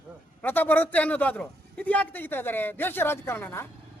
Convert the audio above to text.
ರಥ ಬರುತ್ತೆ ಅನ್ನೋದಾದ್ರು ಇದು ಯಾಕೆ ತೆಗಿತಾ ಇದ್ದಾರೆ? ದೇಶ ರಾಜಕಾರಣನ?